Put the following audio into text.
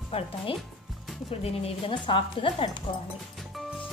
పడతాయి. ఇప్పుడు దీనిని ఈ విధంగా సాఫ్ట్గా తడుపుకోవాలి.